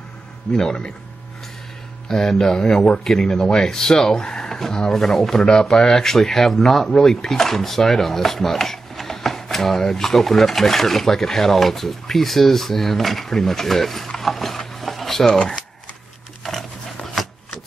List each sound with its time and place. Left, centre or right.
0.6 s speech: centre
2.0 s speech: centre
17.0 s chopping: centre